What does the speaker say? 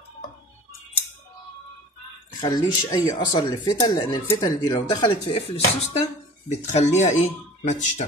خليش اي اثر للفتل، لأن الفتل دي لو دخلت في قفل السوستة بتخليها إيه، ما تشتغل.